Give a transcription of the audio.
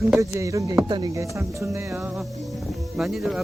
근교지에 이런 게 있다는 게 참 좋네요. 많이들.